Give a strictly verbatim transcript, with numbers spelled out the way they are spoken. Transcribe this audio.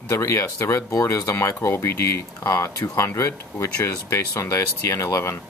The, yes, the red board is the Micro O B D uh, two hundred, which is based on the S T N eleven.